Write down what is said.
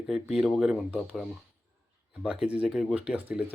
काही पीर वगैरे म्हणतो आपण, बाकीचे जे काही गोष्टी असतील.